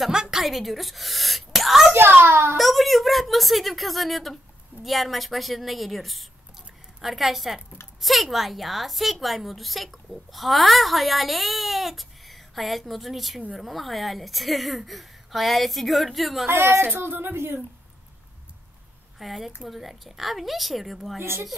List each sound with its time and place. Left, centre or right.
0.1 s a sound: centre
0.4 s a woman's voice: centre
2.0 s a sound: right
2.5 s a woman's voice: centre
16.4 s speech: right
19.1 s a woman's voice: centre
21.2 s speech: right